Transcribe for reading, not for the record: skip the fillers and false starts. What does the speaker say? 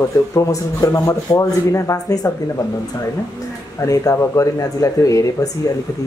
त्यो प्रमोसनको कुरामा म त पलजी बिना बाँच्नै सक्दिनँ भन्नुहुन्छ होइन। अनि यता अब गरिमाजीलाई त्यो हेरेपछि अलिकति।